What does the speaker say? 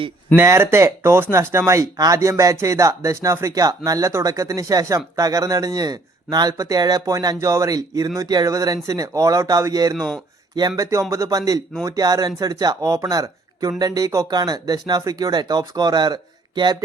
നേരത്തെ ടോസ് നഷ്ടമായി ആദ്യം ബാറ്റ് ചെയ്ത ദക്ഷിണാഫ്രിക്ക നല്ല തുടക്കത്തിന് ശേഷം തകർന്നടിഞ്ഞ് 47.5 ഓവറിൽ 270 റൺസിന് ഓൾ ഔട്ട് ആവുകയായിരുന്നു. 89 പന്തിൽ 106 റൺസടിച്ച opener Quinton de കൊക്കാണ് ദക്ഷിണാഫ്രിക്കയുടെ top scorer. Captain.